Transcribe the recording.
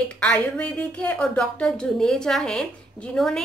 एक आयुर्वेदिक है, और डॉक्टर जुनेजा हैं जिन्होंने